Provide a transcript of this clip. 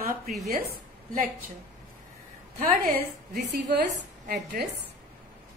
Our previous lecture. Third is receiver's address.